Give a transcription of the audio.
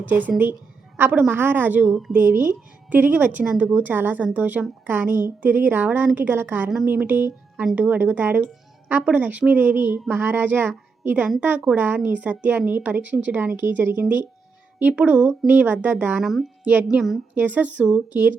వచ్చేసింది. అప్పుడు మహారాజు, దేవి, తిరిగి వచ్చినందుకు చాలా సంతోషం. కానీ తిరిగి రావడానికి గల కారణం ఏమిటి అంటూ అడుగుతాడు. అప్పుడు లక్ష్మీదేవి, మహారాజా, ఇదంతా కూడా నీ సత్యాన్ని పరీక్షించడానికి జరిగింది. ఇప్పుడు నీ వద్ద దానం, యజ్ఞం, యశస్సు, కీర్తి.